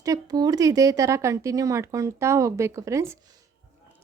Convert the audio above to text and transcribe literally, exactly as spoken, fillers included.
ಪೂರ್ತಿ ಇದೇ ಥರ ಕಂಟಿನ್ಯೂ ಮಾಡ್ಕೊತಾ ಹೋಗಬೇಕು ಫ್ರೆಂಡ್ಸ್.